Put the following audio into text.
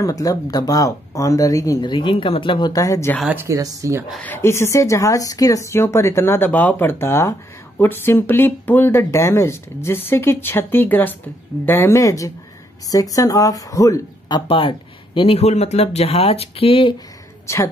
मतलब दबाव, on the rigging, rigging का मतलब होता है जहाज की रस्सियां। इससे जहाज की रस्सियों पर इतना दबाव पड़ता, would simply pull the damaged, जिससे कि क्षतिग्रस्त damage section of hull apart, यानी हुल मतलब जहाज के।